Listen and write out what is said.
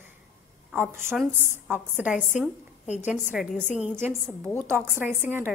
Options: oxidizing agents, reducing agents, both oxidizing and